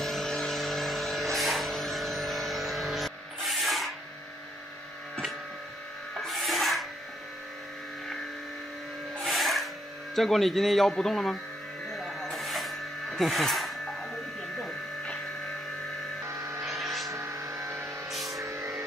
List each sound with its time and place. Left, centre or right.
0.0 s vehicle: centre
6.1 s music: centre
9.2 s music: centre
10.1 s speech: centre
11.9 s a sound: centre
13.2 s speech: centre
14.6 s electric shaver: centre
16.3 s vehicle: right
16.6 s vehicle: centre
17.1 s vehicle: right
18.1 s music: centre
18.4 s music: right